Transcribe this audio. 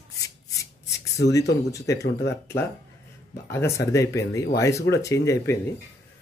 సూదితో గుచ్చితే ఎట్లుంటుంది అట్లా బాగా సర్ది అయిపోయింది. వాయిస్ కూడా చేంజ్ అయిపోయింది.